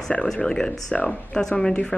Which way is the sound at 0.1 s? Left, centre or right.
Left.